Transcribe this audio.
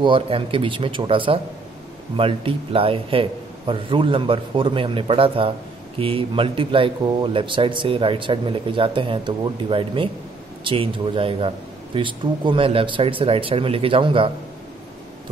और m के बीच में छोटा सा मल्टीप्लाई है। और रूल नंबर 4 में हमने पढ़ा था कि मल्टीप्लाई को लेफ्ट साइड से राइट साइड में लेके जाते हैं तो वो डिवाइड में चेंज हो जाएगा। तो इस 2 को मैं लेफ्ट साइड से राइट साइड में लेके जाऊंगा। तो